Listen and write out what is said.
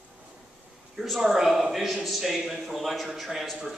Here's our vision statement for electric transportation.